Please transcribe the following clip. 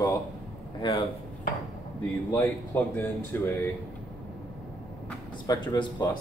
Well, I have the light plugged into a SpectraVis Plus.